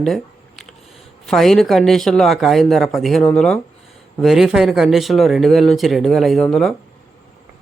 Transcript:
Fine కండిషన్లో ఆ coin ధర 1500, వెరీ ఫైన్ కండిషన్లో 2000 నుంచి 2500.